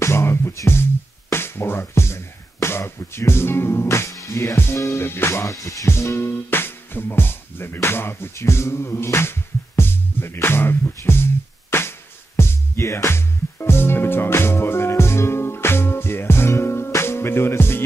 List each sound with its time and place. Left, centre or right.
0.0 s music: left
4.1 s music: left
5.0 s music: left
5.9 s speech: left
10.4 s music: left